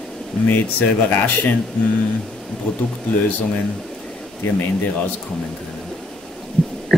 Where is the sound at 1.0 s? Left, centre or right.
Left.